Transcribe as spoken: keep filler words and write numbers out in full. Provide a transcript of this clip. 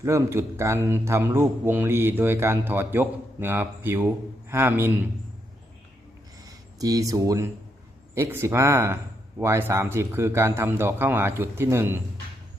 เริ่มจุดการทำรูปวงรีโดยการถอดยกเหนือผิว ห้า มิล จี ศูนย์ เอ็กซ์ สิบห้า วาย สามสิบ คือการทำดอกเข้าหาจุดที่หนึ่ง